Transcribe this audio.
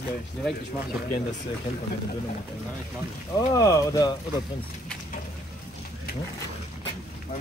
Direkt, ich mach Ich hätte gern das Kämpfer mit dem Döner machen. Nein, ich mach nicht. Ah, oder Prinz. Hm?